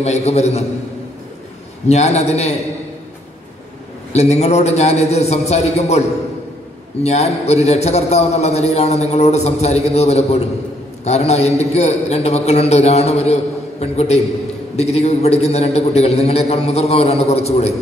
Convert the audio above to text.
മയക്കുമരുന്ന്. ഞാൻ അതിനെ നിങ്ങളോട് ഞാനിത് സംസാരിക്കുമ്പോൾ ഞാൻ ഒരു രക്ഷകർത്താവ് എന്നുള്ള നിലയിലാണ് നിങ്ങളോട് സംസാരിക്കുന്നത് പലപ്പോഴും. കാരണം എനിക്ക് രണ്ട് മക്കളുണ്ട്, ഒരാണും ഒരു പെൺകുട്ടിയും, ഡിഗ്രി പഠിക്കുന്ന രണ്ട് കുട്ടികൾ, നിങ്ങളെക്കാൾ മുതിർന്നവരാണ് കുറച്ചുകൂടെ.